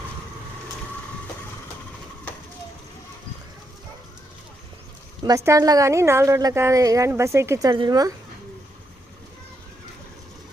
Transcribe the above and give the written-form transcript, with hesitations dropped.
Bus స్టాండ్లో కానీ నాలుగు రోడ్ల కానీ బస్సు ఎక్కించారు చూడమా.